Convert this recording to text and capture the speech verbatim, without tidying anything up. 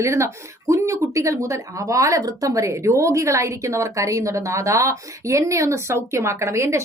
ഇരുന്ന കുഞ്ഞു കുട്ടികൾ മുതൽ ആബാലവൃദ്ധം വരെ രോഗികളായിരിക്കുന്നവർ കരയുന്നുണ്ട്, നാഥാ, എന്നെ ഒന്ന് സൗഖ്യമാക്കണം, എന്റെ.